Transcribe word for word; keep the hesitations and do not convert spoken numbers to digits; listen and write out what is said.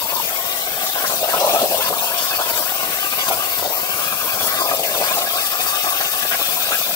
(no speech)